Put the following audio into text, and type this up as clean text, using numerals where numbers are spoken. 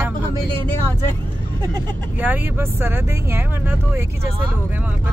हमें लेने आ जाए। यार ये बस सरहदें ही हैं, वरना तो एक ही जैसे लोग हैं वहाँ पर।